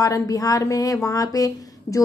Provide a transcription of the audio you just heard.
बिहार में है, वहाँ पे जो।